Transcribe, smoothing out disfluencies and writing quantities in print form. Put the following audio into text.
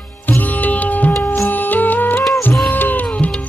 (no speech)